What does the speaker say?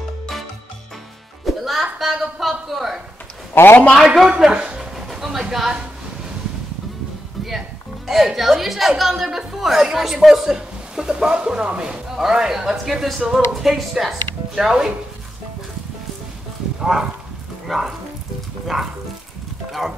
The last bag of popcorn. Oh my goodness! Oh my god. Yeah. Hey, Jelly, you should have gone there before. No, you were supposed to put the popcorn on me. Oh All right, let's give this a little taste test, shall we?